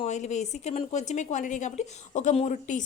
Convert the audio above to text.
oil వేసి, ఇక్కడ మనం కొంచెమే క్వాంటిటీ కాబట్టి ఒక 3 టీ